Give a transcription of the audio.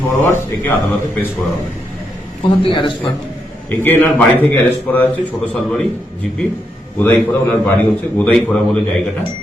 Hours একে আদালতে পেশ করা হবে। কোথা থেকে অ্যারেস্ট করা? একে এনার বাড়ি থেকে অ্যারেস্ট করা হচ্ছে, ছোট শালবাড়ি জিপি, গোদাইখোড়া। ওনার বাড়ি হচ্ছে গোদাইখোড়া বলে জায়গাটা।